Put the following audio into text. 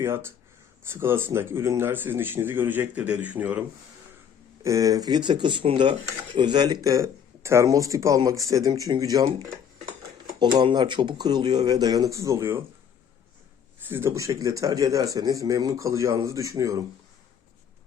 Fiyat skalasındaki ürünler sizin işinizi görecektir diye düşünüyorum. Filtre kısmında özellikle termos tipi almak istedim. Çünkü cam olanlar çabuk kırılıyor ve dayanıksız oluyor. Siz de bu şekilde tercih ederseniz memnun kalacağınızı düşünüyorum.